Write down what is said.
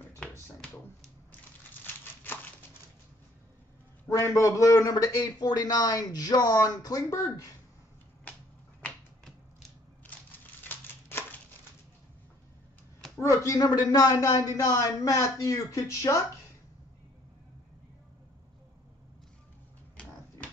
Tarasenko. Rainbow Blue, number to 849, John Klingberg. Rookie number to 999, Matthew Tkachuk. Matthew